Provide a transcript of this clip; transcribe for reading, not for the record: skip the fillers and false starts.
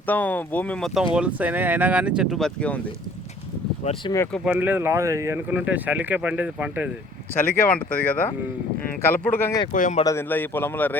మొత్తం భూమి మొత్తం హోల్స్ అయినాయి, అయినా కానీ చెట్టు బతికే ఉంది. వర్షం ఎక్కువ పండలేదు, వెనుకనుంటే చలికే పండేది పంట ఇది. చలికే వండుతుంది కదా. కలుపుడు గంగా ఎక్కువ ఏం పడదు ఇంట్లో ఈ పొలంలో.